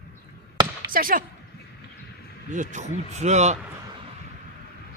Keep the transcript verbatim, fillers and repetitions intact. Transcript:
下射。你抽猪。